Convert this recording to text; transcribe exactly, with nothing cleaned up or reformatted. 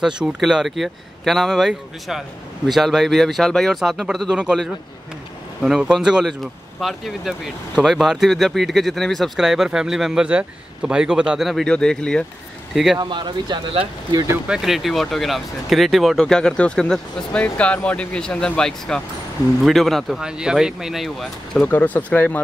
Shoot के लिए आ रखी है। क्या नाम है भाई? विशाल। विशाल भाई भी है। विशाल भाई और साथ में पढ़ते दोनों कॉलेज में? दोनों कौन से कॉलेज में? भारतीय विद्यापीठ। तो भाई भारतीय विद्यापीठ के जितने भी subscriber family members है तो भाई को बता देना वीडियो देख लिया, ठीक है। हमारा भी चैनल है यूट्यूब पे क्रिएटिव ऑटो के नाम से। क्रिएटिव ऑटो क्या करते हो उसके अंदर? उसमें car modification and bikes का वीडियो बनाते हो? हाँ जी, तो भाई एक महीना ही हुआ है। चलो करो सब्सक्राइब।